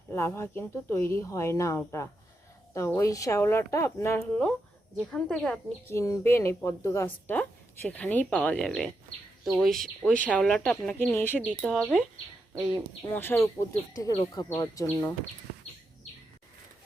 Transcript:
Lava কিন্তু তৈরি হয় না ওটা। তা ওই শ্যাওলাটা আপনার হলো যেখান থেকে আপনি কিনবেন এই পদ্ম গাছটা সেখানেই পাওয়া যাবে। তো ওই ওই শ্যাওলাটা আপনাকে নিয়ে এসে দিতে হবে ওই মশার উপদ্রব থেকে রক্ষা পাওয়ার জন্য।